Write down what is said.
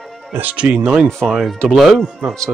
SG9500, that's a